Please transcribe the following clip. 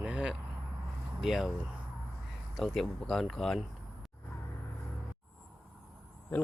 นะฮะ เดี๋ยว ต้องเตรียมอุปกรณ์ก่อน นั่น